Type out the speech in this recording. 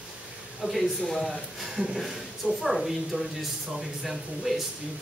Okay, so so far we introduced some example ways to